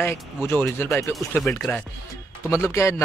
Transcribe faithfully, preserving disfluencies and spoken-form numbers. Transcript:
है, वो जो ओरिजिनल पाइप है उस पर बिल्ड करा है। तो मतलब क्या है।